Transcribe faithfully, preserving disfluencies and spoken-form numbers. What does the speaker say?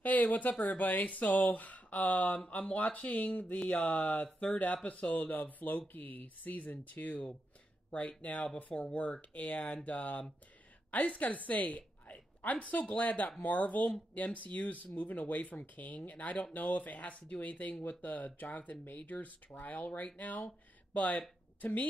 Hey, what's up, everybody? So, um, I'm watching the uh, third episode of Loki season two right now before work, and um, I just gotta say, I, I'm so glad that Marvel, the M C U's moving away from King, and I don't know if it has to do anything with the Jonathan Majors trial right now, but to me,